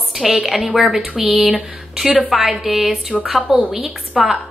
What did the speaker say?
Take anywhere between 2 to 5 days to a couple weeks, but